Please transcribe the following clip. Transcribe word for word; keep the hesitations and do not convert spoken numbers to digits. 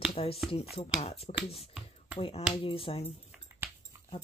To those stencil parts, because we are using a